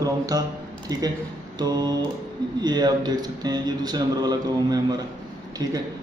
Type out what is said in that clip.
Chrome था, ठीक है। तो ये आप देख सकते हैं, ये दूसरे नंबर वाला क्रोम है हमारा, ठीक है।